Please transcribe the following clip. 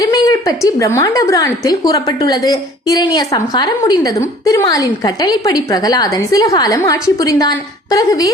பெருமைகள் பற்றி பிரம்மாண்ட புராணத்தில் கூறப்பட்டுள்ளது. இரணிய சம்ஹாரம் முடிந்ததும் திருமாலின் கட்டளைப்படி பிரகலாதன் சில காலம் ஆட்சி புரிந்தான். பிறகு